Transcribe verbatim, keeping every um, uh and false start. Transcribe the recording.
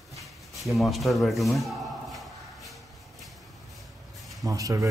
ये master bedroom है, master bedroom.